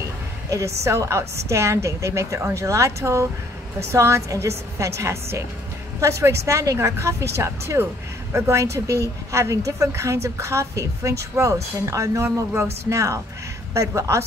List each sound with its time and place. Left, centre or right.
0.5 s a woman's voice: right